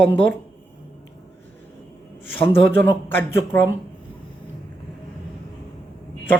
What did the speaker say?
বন্দর সন্দেহজনক কার্যক্রম।